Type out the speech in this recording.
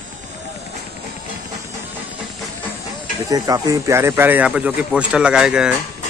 देखिए काफ़ी प्यारे प्यारे यहाँ पे जो कि पोस्टर लगाए गए हैं।